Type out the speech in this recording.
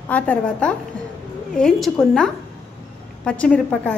ఆ తర్వాత వేయించుకున్న పచ్చిమిరపకాయ.